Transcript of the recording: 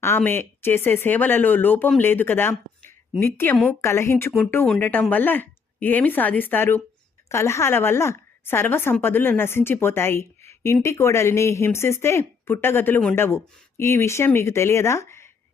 ఆమె చేసే సేవలలో లోపం లేదు కదా. నిత్యము కలహించుకుంటూ ఉండటం వల్ల ఏమి సాధిస్తారు? కలహాల వల్ల సర్వసంపదలు నశించిపోతాయి. ఇంటి కోడలిని హింసిస్తే పుట్టగతులు ఉండవు. ఈ విషయం మీకు తెలియదా?